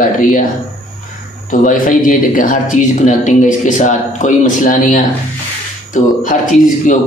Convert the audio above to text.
Battery है। तो wifi ये देखें, हर चीज़ कनेक्टिंग है इसके साथ, कोई मसला नहीं है। तो हर चीज़।